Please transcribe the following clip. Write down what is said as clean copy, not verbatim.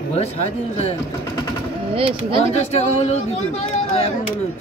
বলে 350 টাকা। 50 টাকা হলেও দিত, এখন মনে হচ্ছে।